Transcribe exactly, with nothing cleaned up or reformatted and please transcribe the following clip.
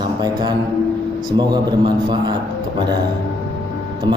Sampaikan, semoga bermanfaat kepada teman.